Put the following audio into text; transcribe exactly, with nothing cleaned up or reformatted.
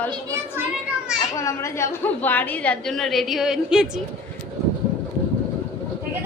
গল্প করছি। এখন আমরা যাব বাড়ি, যার জন্য রেডি হয়ে নিয়েছি।